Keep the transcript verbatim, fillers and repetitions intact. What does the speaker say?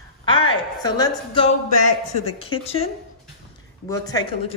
All right, so let's go back to the kitchen. We'll take a look at